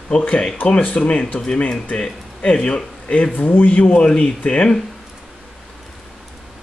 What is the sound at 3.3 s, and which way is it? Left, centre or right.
Speech, left.